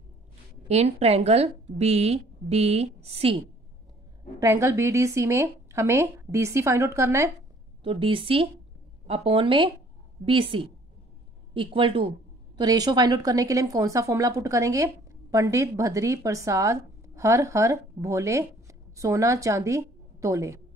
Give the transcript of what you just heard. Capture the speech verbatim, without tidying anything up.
In triangle B D C, triangle B D C में हमें D C find out करना है, तो D C upon में B C equal to, तो ratio find out करने के लिए हम कौन सा फॉर्मूला पुट करेंगे? पंडित भद्री प्रसाद हर हर भोले सोना चांदी तोले।